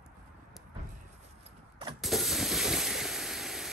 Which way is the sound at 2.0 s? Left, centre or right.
Centre.